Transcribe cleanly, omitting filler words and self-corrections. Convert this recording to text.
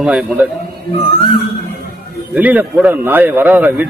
என் பொண்டாட்டி வெளியில போட நாயை வராத வீட்டு.